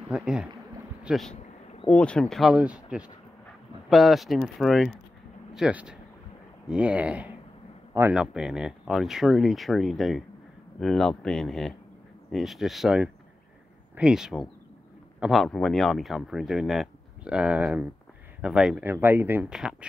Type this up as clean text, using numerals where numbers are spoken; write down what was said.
But yeah, just autumn colours just bursting through. Just, yeah, I love being here. I truly, truly do love being here. It's just so peaceful. Apart from when the army come through doing their evading capture.